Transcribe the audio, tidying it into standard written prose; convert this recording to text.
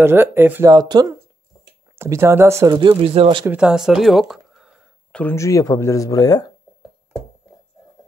Sarı, Eflatun. Bir tane daha sarı diyor. Bizde başka bir tane sarı yok. Turuncuyu yapabiliriz buraya.